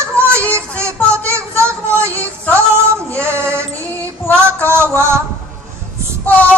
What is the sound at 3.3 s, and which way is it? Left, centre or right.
Music, right.